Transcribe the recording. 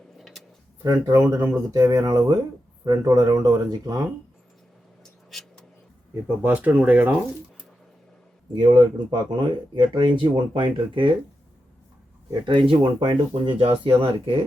Front round நம்மளுக்கு தேவையான அளவு ஃப்ரண்ட்டோட ரவுண்டை வரைஞ்சிக்கலாம். இப்போ பஸ்டனுடைய இடம் இங்கே எவ்வளோ இருக்குன்னு பார்க்கணும். 8.5 இன்ச்சு 1 பாயிண்ட் இருக்குது. 8.5 இன்ச்சு 1 பாயிண்ட்டு கொஞ்சம் ஜாஸ்தியாக தான் இருக்குது.